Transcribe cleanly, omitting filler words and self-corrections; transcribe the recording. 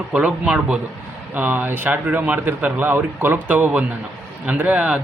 ಕೊಲಬ್ ಮಾಡ್ಬೋದು. Short video ಮಾಡ್ತಿರ್ತಾರಲ್ಲ, ಅವ್ರಿಗೆ ಕೊಲಬ್ ತೊಗೋಬೋದು ನಾನು. ಅಂದರೆ.